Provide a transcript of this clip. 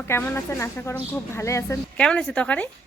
কেমন আছেন? আশা করং খুব ভালো আছেন। কেমন হইছে তরকারি?